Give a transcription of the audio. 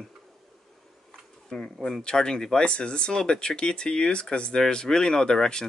When charging devices, it's a little bit tricky to use because there's really no directions.